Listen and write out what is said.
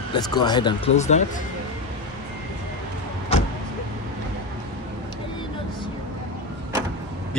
Let's go ahead and close that.